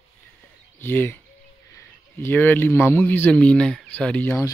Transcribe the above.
ये वाली मामू की ज़मीन है सारी, यहाँ से।